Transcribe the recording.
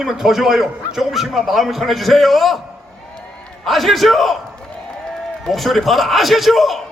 더 좋아요. 조금씩만 마음을 전해주세요. 아시겠죠? 목소리 봐라. 아시겠죠?